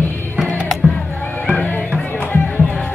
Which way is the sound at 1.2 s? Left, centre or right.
Left.